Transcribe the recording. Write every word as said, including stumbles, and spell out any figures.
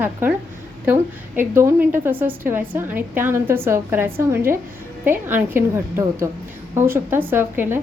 झाकण ठेवून एक दोन मिनटं तसंच ठेवायचं आणि त्यानंतर सर्व करायचं, म्हणजे ते आणखीन घट्ट होतं. पाहू शकता, सर्व केलं आहे.